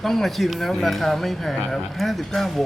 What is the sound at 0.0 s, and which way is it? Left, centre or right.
Speech, centre.